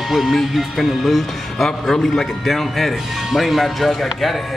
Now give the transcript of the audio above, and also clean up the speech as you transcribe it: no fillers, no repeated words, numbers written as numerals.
With me, you finna lose. Up early like a down addict. Money my drug, I gotta have.